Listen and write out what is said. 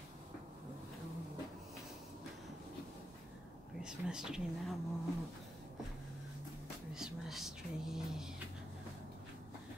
Christmas tree na mo. Christmas tree.